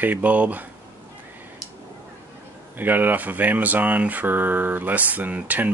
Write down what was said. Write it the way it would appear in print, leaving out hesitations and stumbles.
Bulb. I got it off of Amazon for less than 10